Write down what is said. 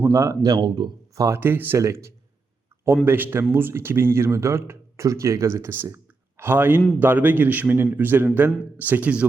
Ruhuna ne oldu? Fatih Selek. 15 Temmuz 2024 Türkiye Gazetesi. Hain darbe girişiminin üzerinden 8 yıl.